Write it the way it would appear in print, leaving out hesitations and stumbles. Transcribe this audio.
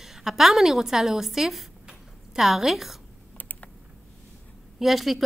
הפעם אני רוצה להוסיף תאריך. יש לי.